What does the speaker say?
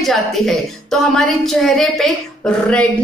जाती है तो हमारे चेहरे पे रेड।